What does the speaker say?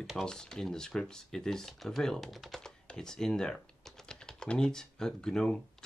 Because in the scripts it is available. It's in there. We need a GNOME.